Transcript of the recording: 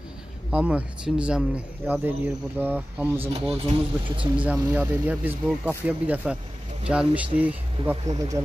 Hamı Çingiz əmini yad eləyir burada. Hamımızın borcumuzdur ki, Çingiz əmini yad eləyək. Biz bu qapıya bir dəfə gəlmişdik. Bu qapıya da.